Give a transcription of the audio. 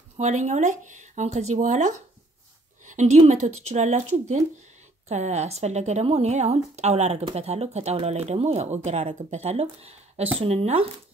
ኋለኛው ላይ አሁን ከዚህ በኋላ እንዲሁም መተው ትችላላችሁ፣ ግን ካስፈለገ ደግሞ እኔ አሁን ጣውላ አረግበታለሁ። ከጣውላው ላይ ደግሞ ያው እግር አረግበታለሁ። እሱንና